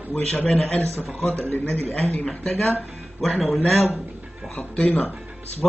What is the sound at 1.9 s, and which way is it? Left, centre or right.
Speech, left.